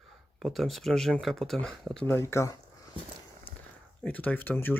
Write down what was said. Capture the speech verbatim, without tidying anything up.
Potem sprężynka, potem ta tulejka. I tutaj w tą dziurkę.